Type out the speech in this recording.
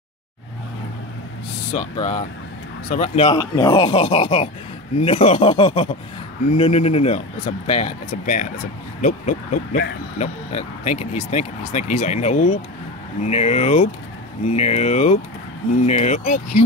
Sup, brah? Sup, brah? No, no, no, no, no, no, no, no. That's a bad, that's a bad, that's a, nope, nope, nope, nope, nope. Thinking, he's thinking, he's thinking. He's like, nope, nope, nope, no. Oh, you.